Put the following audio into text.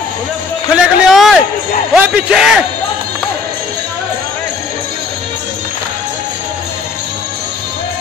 खुले खुले ओए ओए पीछे।